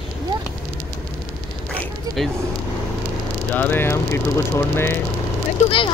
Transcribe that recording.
जा रहे हैं हम किट्टू को छोड़ने।